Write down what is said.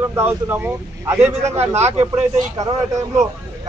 తాగుతున్నాము. అదే విధంగా నాకు ఎప్పుడైతే ఈ కరోనా టైంలో